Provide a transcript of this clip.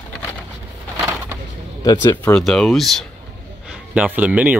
That's it for those. Now for the mini